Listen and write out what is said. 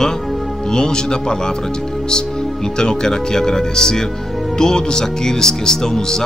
Longe da palavra de Deus. Então eu quero aqui agradecer todos aqueles que estão nos